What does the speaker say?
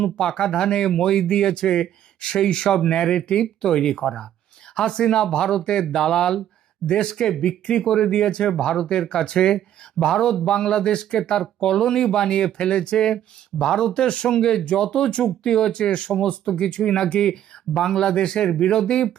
পাকা ধানে মই দিয়েছে, সেই সব ন্যারেটিভ তৈরি করা। হাসিনা ভারতের দালাল, দেশকে বিক্রি করে দিয়েছে ভারতের কাছে, ভারত বাংলাদেশকে তার কলোনি বানিয়ে ফেলেছে, ভারতের সঙ্গে যত চুক্তি হয়েছে সমস্ত কিছুই নাকি বাংলাদেশের বিরোধী।